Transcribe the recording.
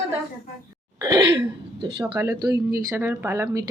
তো সকালে তো ইঞ্জেকশনের পালা মিটে।